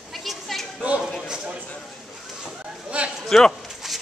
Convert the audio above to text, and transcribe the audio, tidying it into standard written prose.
Все.